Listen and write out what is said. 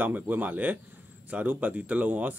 လာမယ့်ပွဲမှာလည်း ဇာတို့ပတ်တီတစ်လုံးရော။